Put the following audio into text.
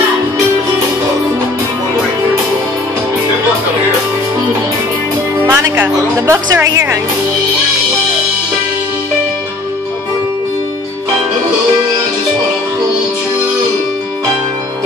Monica, the books are right here, honey. Oh, I just wanna hold you.